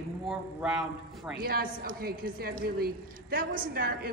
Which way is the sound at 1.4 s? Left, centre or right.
Right.